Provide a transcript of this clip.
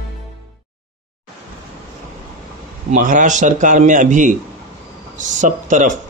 महाराष्ट्र सरकार में अभी सब तरफ।